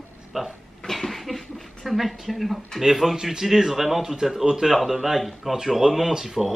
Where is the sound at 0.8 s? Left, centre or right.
Centre.